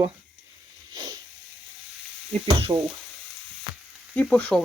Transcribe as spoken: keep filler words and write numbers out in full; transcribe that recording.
І пішов. І пішов.